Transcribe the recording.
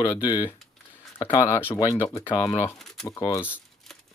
I do, I can't actually wind up the camera because